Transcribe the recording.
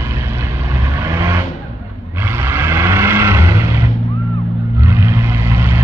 (no speech)